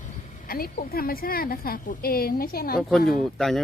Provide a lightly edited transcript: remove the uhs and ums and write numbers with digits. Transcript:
อันนี้ปลูกธรรมชาตินะคะปลูกเองไม่ใช่ร้าน ก็คนอยู่ต่างจัง